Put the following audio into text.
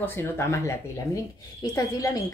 Se nota más la tela. Miren, esta tela me